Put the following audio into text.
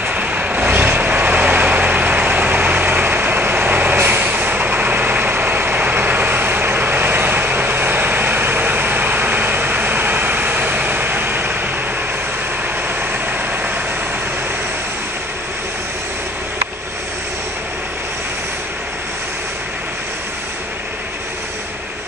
(no speech)